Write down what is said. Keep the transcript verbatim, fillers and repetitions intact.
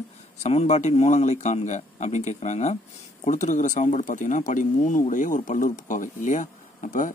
சமன்பாட்டின் மூலங்களை காண்க அப்படின்னு கேட்குறாங்க. கொடுத்துருக்கிற சமன்பாடு பார்த்தீங்கன்னா படி மூணு உடைய ஒரு பல்லுறுப்புக்கோவை இல்லையா? அப்போ.